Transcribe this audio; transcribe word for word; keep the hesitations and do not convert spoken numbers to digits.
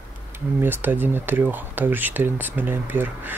вместо один и три, также четырнадцать миллиампер.